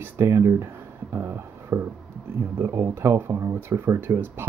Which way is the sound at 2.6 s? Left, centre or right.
Right.